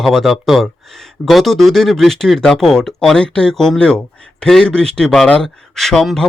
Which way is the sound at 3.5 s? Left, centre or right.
Centre.